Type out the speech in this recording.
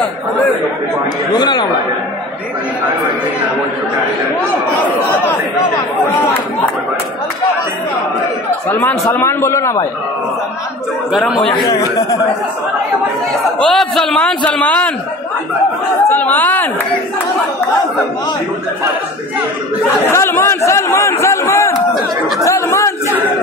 रुकना लाऊंगा। सलमान सलमान बोलो ना भाई, गरम हो जाए। ओ सलमान सलमान सलमान सलमान सलमान सलमान सलमान।